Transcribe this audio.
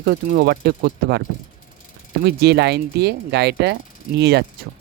তুমি ওভারটেক করতে পারবে, তুমি যে লাইন দিয়ে গাড়িটা নিয়ে যাচ্ছ।